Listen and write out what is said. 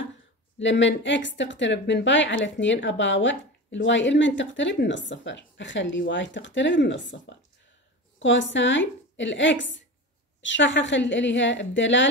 لما x تقترب من pi على 2 أباوع ال y المن تقترب من الصفر، أخلي y تقترب من الصفر. cosine ال x إيش راح أخليها بدلالة؟